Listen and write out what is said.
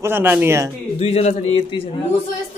को छन् रानी यहाँ? दुईजना छ नि, यति छ नि।